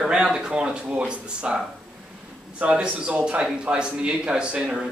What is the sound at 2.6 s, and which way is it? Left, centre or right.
A man's voice, right.